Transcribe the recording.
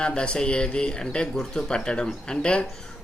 దశ ఏది అంటే గుర్తుపట్టడం. అంటే